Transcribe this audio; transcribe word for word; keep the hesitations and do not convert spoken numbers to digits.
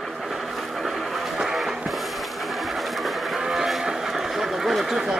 Sad ga gore čekam.